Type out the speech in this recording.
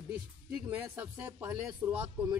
District में सबसे पहले शुरुआत कॉमेडी।